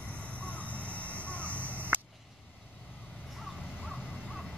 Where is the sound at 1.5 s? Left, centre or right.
Right.